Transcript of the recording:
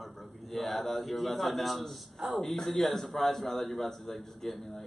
Heartbroken. Yeah, I thought you were about to announce. Oh. You said you had a surprise for me. I thought you were about to like just get me like.